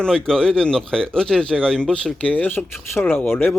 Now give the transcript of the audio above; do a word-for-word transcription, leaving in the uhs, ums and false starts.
놓으니까 어제 놓카요. 어제 제가 인버스를 계속 축소를 하고 레버.